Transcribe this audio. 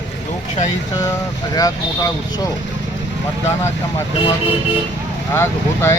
लोकशाहीचा सगळ्यात मोठा उत्सव मतदानाच्या माध्यमातून आज होत आहे.